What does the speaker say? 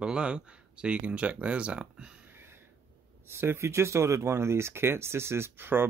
below so you can check those out. So if you just ordered one of these kits, this is